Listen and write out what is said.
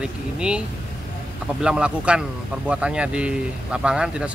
Ricky ini apabila melakukan perbuatannya di lapangan tidak.